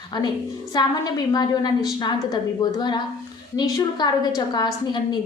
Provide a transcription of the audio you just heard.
અને સામાન્ય બીમારીઓના નિષ્ણાંત તબીબો દ્વારા નિઃશુલ્ક આરોગ્ય ચકાસણી અને.